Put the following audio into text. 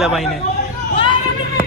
भाई ने।